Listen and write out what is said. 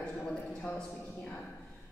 There's no one that can tell us we can't.